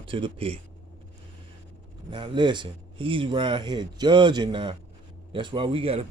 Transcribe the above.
To the pit. Now listen, he's around here judging now. That's why we got to